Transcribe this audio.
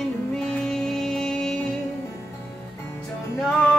To me. Don't know.